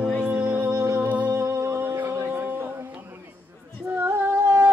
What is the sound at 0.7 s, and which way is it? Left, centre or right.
Music, right.